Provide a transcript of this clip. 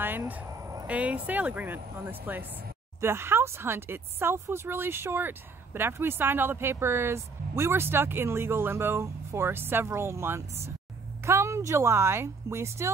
Signed a sale agreement on this place. The house hunt itself was really short, but after we signed all the papers, we were stuck in legal limbo for several months. Come July, we still